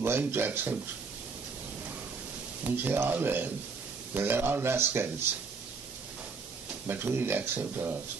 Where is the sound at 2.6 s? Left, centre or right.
Right.